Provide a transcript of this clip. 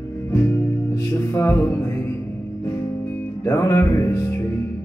She'll follow me down every street.